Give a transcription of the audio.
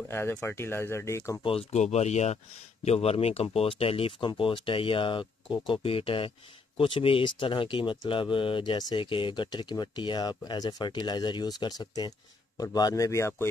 As a fertiliser decompose गोबर या जो वर्मी कंपोस्ट है, लीफ कंपोस्ट है या कोकोपीट है, कुछ भी इस तरह की, मतलब जैसे कि गटर की मिट्टी है, आप as a fertiliser use कर सकते हैं। और बाद में भी आपको।